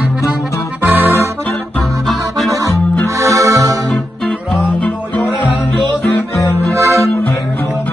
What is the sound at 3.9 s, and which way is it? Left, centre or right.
Music, centre.